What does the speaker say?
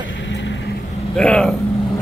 Ugh.